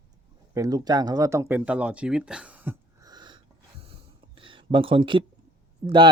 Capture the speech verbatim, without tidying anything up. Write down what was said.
เป็นลูกจ้างเขาก็ต้องเป็นตลอดชีวิต บางคนคิดได้